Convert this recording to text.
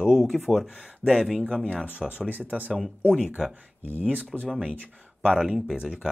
Ou o que for, devem encaminhar sua solicitação única e exclusivamente para a limpeza de